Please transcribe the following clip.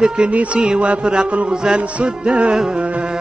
كنيسي وفراق الغزال صدام.